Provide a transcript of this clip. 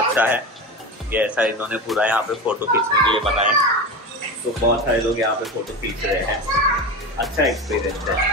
अच्छा है ये, ऐसा इन्होंने पूरा यहाँ पे फोटो खींचने के लिए बनाया, तो बहुत सारे लोग यहाँ पे फोटो खींच रहे हैं। अच्छा एक्सपीरियंस है।